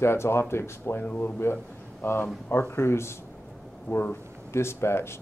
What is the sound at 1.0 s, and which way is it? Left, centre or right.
Speech, left.